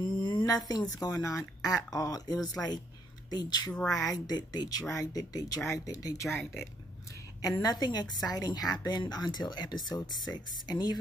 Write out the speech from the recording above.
Nothing's going on at all. It was like they dragged it, they dragged it, they dragged it, they dragged it. And nothing exciting happened until episode 6. And even